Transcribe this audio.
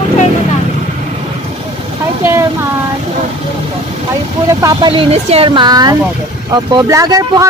Chairman na. Hi, Chairman. Kayo po nagpapalinis, Chairman. Opo, vlogger po.